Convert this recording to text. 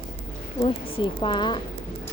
อุ้ยสีฟ้า